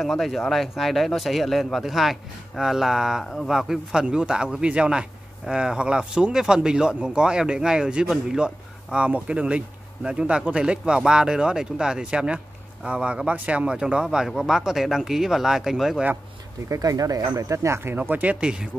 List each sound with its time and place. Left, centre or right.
0.0 s a man's voice: centre
14.1 s a man's voice: centre
16.6 s speech: right
17.9 s speech: right
18.4 s speech: centre